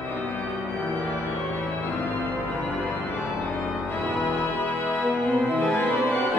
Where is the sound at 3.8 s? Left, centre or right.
Left.